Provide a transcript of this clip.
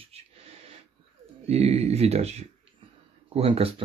I widać, kuchenka.